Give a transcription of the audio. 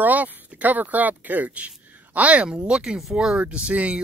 Groff, the Cover Crop Coach. I am looking forward to seeing you.